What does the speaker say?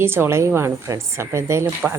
ചുളയുമാണ് friends. അപ്പോൾ എന്തായാലും.